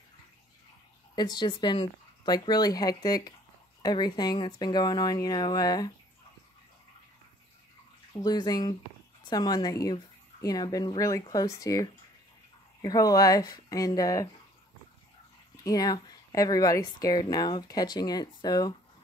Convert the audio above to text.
It's just been like really hectic, everything that's been going on, you know, losing someone that you've, you know, been really close to your whole life, and you know, everybody's scared now of catching it. So.